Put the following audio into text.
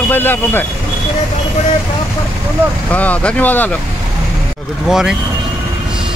బయలుదేరుతున్నాయి. ధన్యవాదాలు. Good morning.